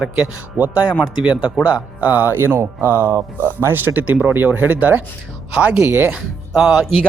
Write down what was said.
ಒತ್ತಾಯ ಮಾಡ್ತೀವಿ ಅಂತ ಕೂಡ ಏನು ಮಹೇಶ್ ಶೆಟ್ಟಿ ತಿಮರೋಡಿ ಅವರು ಹೇಳಿದ್ದಾರೆ. ಹಾಗೆಯೇ ಈಗ.